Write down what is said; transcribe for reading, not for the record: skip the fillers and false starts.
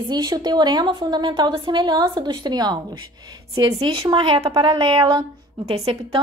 Existe o teorema fundamental da semelhança dos triângulos. Se existe uma reta paralela, interceptando